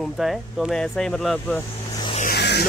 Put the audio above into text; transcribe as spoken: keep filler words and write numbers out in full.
घूमता है, तो मैं ऐसा ही मतलब।